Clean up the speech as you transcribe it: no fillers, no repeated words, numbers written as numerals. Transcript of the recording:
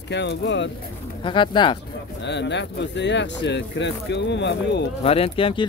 Kami bor. Faqat naqd. Ha, naqd bo'lsa yaxshi, kraska umuman yo'q. Variantga ham.